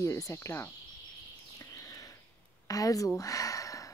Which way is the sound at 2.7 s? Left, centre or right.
Left.